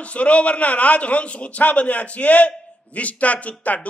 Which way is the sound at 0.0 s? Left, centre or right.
Left.